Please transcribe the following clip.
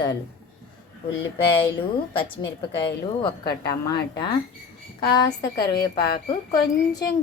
ఉల్లిపాయలు, పచ్చిమిరపకాయలు, ఒక్క టమాటా, కాస్త కరివేపాకు, కొంచెం.